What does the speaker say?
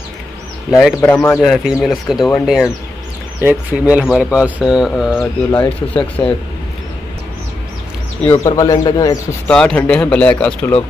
Light Brahma जो है female, उसके 2 अंडे हैं। एक फ़ीमेल हमारे पास जो लाइट ससेक्स है, ये ऊपर वाले अंडे जो है 167 अंडे हैं ब्लैक ऑस्ट्रेलॉर्प।